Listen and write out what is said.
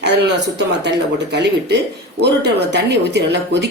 அதில் சுத்தமாக தண்ணியில் போட்டு கழுவிட்டு ஒரு டம்ளர் தண்ணியை ஊற்றி நல்லா கொதிக்க.